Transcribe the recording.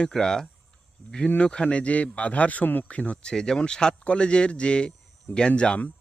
বিভিন্নখানে যে বাধার সম্মুখীন হচ্ছে, যেমন সাত কলেজের যে গ্যাঞ্জাম।